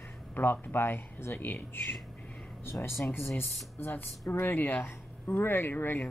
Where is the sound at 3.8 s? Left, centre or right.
Left.